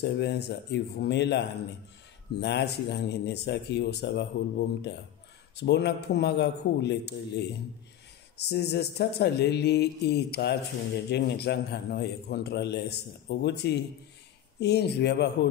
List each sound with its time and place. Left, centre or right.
0.0 s speech: left
2.4 s a man's voice: left